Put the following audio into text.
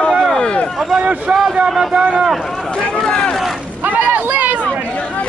Over your shoulder, Madonna! Oh my God, Liz!